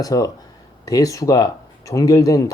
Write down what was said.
따라서 대수가 종결된.